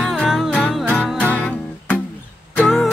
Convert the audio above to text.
Ku